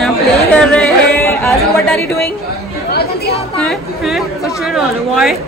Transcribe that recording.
Play कर रहे हैं। आज what are you doing? Why?